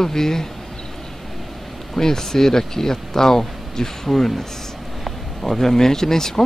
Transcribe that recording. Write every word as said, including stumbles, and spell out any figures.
Resolvi conhecer aqui a tal de Furnas. Obviamente nem se